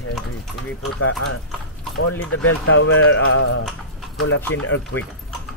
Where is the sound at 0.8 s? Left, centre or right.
Left.